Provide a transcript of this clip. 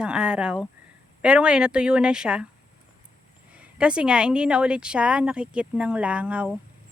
Isang araw. Pero ngayon natuyo na siya. Kasi nga hindi na ulit siya nakikit ng langaw.